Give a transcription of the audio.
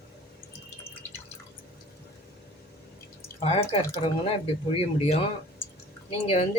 பழக்கம் இருக்கிறவங்க தான் இப்படி புழிய முடியும். நீங்கள் வந்து.